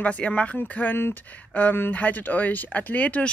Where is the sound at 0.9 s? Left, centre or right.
Left.